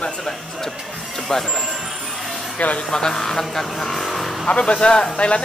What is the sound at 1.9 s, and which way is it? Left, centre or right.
Jingle bell, centre.